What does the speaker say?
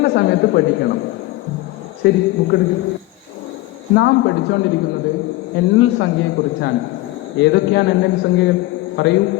സമയത്ത് പഠിക്കണം. ശരി, ബുക്കെടുക്ക്. നാം പഠിച്ചുകൊണ്ടിരിക്കുന്നത് എണ്ണൽ സംഖ്യയെക്കുറിച്ചാണ്. ഏതൊക്കെയാണ് എണ്ണൽ സംഖ്യകൾ? പറയൂ.